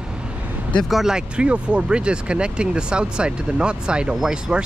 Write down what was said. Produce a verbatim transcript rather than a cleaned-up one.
They've got like three or four bridges connecting the south side to the north side or vice versa.